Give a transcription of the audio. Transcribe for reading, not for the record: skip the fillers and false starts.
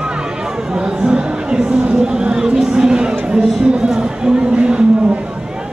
Questa giornata bellissima, vi aspetta ogni anno.